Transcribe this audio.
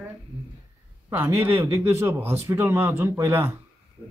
र हामीले देख्दैछौँ, अब हस्पिटलमा जुन पहिला।